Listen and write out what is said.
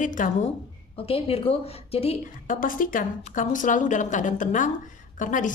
Kamu. Oke, Virgo. Jadi pastikan kamu selalu dalam keadaan tenang karena di